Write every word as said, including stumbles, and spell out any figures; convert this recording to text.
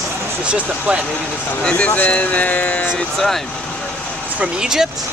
It's just a plant. Maybe this is This is in uh, מצרים. It's from Egypt?